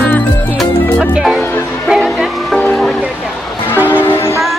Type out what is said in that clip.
オッケー。オッケーオッケー。